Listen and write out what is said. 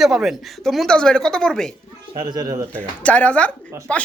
পারবেন। তো মুমতাজ ভাই, এটা কত পড়বে? 4500 টাকা। 4500।